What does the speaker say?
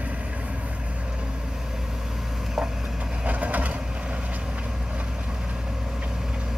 (no speech)